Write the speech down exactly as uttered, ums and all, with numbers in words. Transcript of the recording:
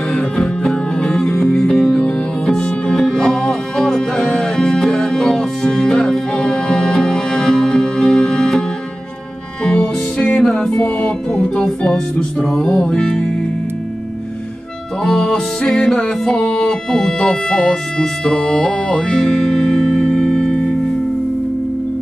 Ο ήλιος να χορταίνει και το σύννεφο, το σύννεφο που το φως τους τρώει, το σύννεφο που το φως τους τρώει.